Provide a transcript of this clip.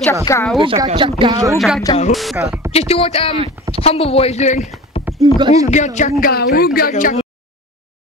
Chaka, ooga chaka, ooga chaka. Just do what Humble Boy is doing. Ooga chaka, ooga chaka.